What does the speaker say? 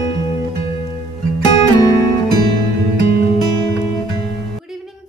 Good evening.